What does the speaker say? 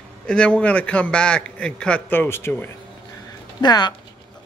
And then we're going to come back and cut those two in. Now,